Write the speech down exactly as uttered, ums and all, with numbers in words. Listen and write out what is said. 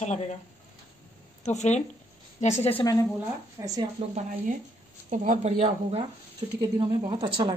लगेगा। तो फ्रेंड, जैसे जैसे मैंने बोला ऐसे आप लोग बनाइए तो बहुत बढ़िया होगा। छुट्टी के दिनों में बहुत अच्छा लगेगा।